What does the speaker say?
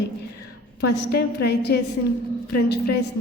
First time fry చేసిన French fries.